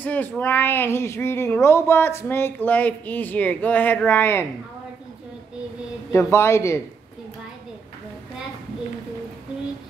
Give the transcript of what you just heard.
This is Ryan. He's reading Robots Make Life Easier. Go ahead, Ryan. Our teacher David divided the class into three.